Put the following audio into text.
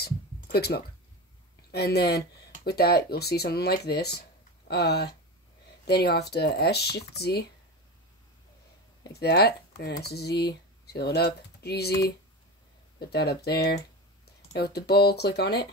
Quick smoke. And then with that, you'll see something like this. Then you'll have to S Shift Z, like that. And S Z, seal it up, G Z, put that up there. Now with the bowl, click on it.